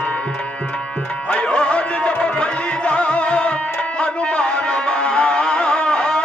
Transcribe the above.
అయోధ్య పైన అనుమానమా?